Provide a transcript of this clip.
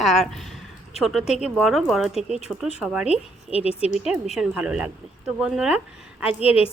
আর ছোট থেকে বড়, বড় থেকে ছোট সবারই এই রেসিপিটা ভীষণ ভালো লাগবে। তো বন্ধুরা, আজকের।